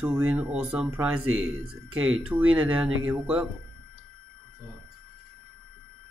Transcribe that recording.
To win awesome prizes. 오케이, to win에 대한 얘기 해볼까요?